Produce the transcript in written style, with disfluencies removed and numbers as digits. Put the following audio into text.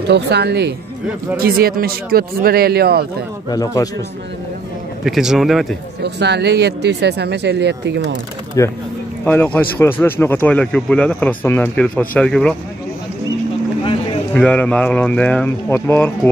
90lik 272 31 56. Aloqa chiqasiz. Ikkinchi nomerda ham ayting. 90lik 785 57 26. Ya. Aloqa chiqarasizlar, shunaqa toylar ko'p bo'ladi. Qirg'izistondan ham kelib sotishadi ko'proq. Ular Marg'ilonda ham ot bor.